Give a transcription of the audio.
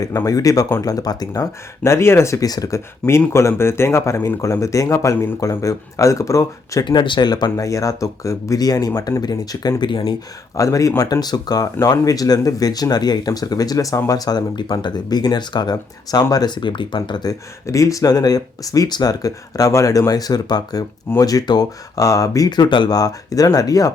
நம்ம யூடியூப் அக்கௌண்ட்டில் வந்து பார்த்திங்கன்னா நிறைய ரெசிபிஸ் இருக்குது. மீன் குழம்பு, தேங்காய் பாறை மீன் குழம்பு, தேங்காய் பால் மீன் குழம்பு, அதுக்கப்புறம் செட்டிநாடு ஸ்டைலில் பண்ண எறா தொக்கு, பிரியாணி, மட்டன் பிரியாணி, சிக்கன் பிரியாணி, அது மாதிரி மட்டன் சுக்கா, நான்வெஜ்லேருந்து வெஜ் நிறைய ஐட்டம்ஸ் இருக்குது. வெஜ்ஜில் சாம்பார் சாதம் எப்படி பண்ணுறது, பிகினர்ஸ்க்காக சாம்பார் ரெசிபி எப்படி பண்ணுறது, ரீல்ஸில் வந்து நிறைய ஸ்வீட்ஸ்லாம் இருக்குது. ரவா லடு, மைசூர் பாக்கு, மொஜிட்டோ, பீட்ரூட் அல்வா, இதெல்லாம் நிறைய.